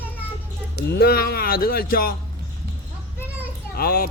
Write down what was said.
എന്നാ അത് കളിച്ചോ. ആ.